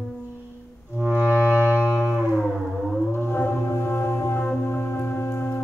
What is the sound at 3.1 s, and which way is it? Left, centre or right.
Music, left.